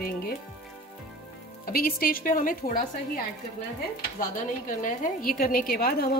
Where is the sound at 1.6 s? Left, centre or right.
Left.